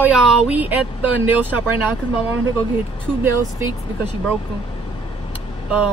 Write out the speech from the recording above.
Oh, y'all, we at the nail shop right now because my mom had to go get two nails fixed because she broke them.